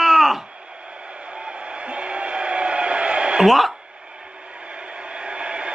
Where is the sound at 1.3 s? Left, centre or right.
Right.